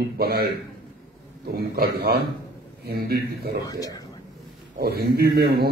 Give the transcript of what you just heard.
बनाए तो उनका ध्यान हिंदी की तरफ गया और हिंदी में उन्होंने।